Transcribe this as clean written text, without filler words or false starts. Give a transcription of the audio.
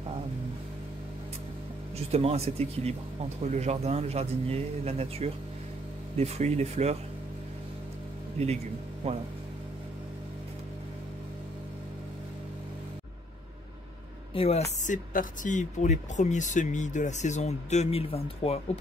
justement à cet équilibre entre le jardin, le jardinier, la nature, les fruits, les fleurs, les légumes. Voilà. Et voilà, c'est parti pour les premiers semis de la saison 2023 au